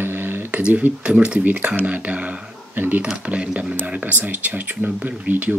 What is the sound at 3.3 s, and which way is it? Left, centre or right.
Speech, right.